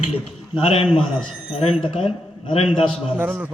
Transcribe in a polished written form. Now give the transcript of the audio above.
Narayan Maharaj, Narayan काय, नारायणदास महाराज.